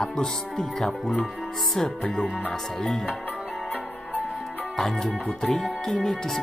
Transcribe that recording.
130 sebelum Masehi. Tanjung Putri kini disebut.